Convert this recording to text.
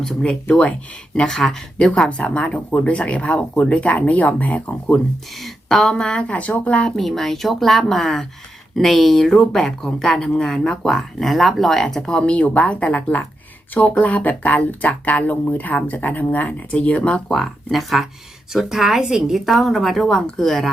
สำเร็จด้วยนะคะ ด้วยความสามารถของคุณด้วยศักยภาพของคุณด้วยการไม่ยอมแพ้ของคุณ ต่อมาค่ะโชคลาภมีไหมโชคลาภมาในรูปแบบของการทำงานมากกว่านะลาภลอยอาจจะพอมีอยู่บ้างแต่หลักๆ โชคลาภแบบการจากการลงมือทำจากการทำงานจะเยอะมากกว่านะคะ สุดท้ายสิ่งที่ต้องระมัดระวังคืออะไร